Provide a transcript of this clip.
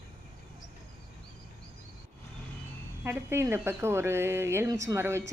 அடுத்து இந்த பக்கம் ஒரு எலுமிச்சை மரம் வச்சு.